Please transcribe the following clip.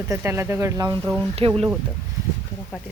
तर त्याला दगड लावून रवून ठेवलं होतं. तर का ते.